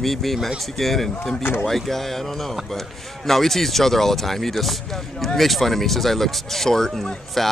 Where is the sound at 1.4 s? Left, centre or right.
Left.